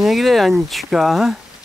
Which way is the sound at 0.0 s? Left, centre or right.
Centre.